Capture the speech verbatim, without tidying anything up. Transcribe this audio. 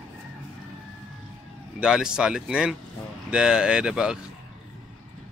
ده لسه على اتنين. ده إيه ده بقى؟